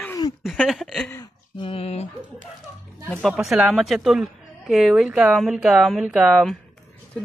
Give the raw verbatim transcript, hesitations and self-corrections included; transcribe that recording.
Hmm. Nagpapasalamat siya, tol. Okay, welcome, welcome, welcome.